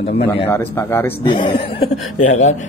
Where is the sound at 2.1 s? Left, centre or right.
Left.